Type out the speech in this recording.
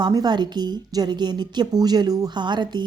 స్వామివారికి జరిగే నిత్య పూజలు, హారతి.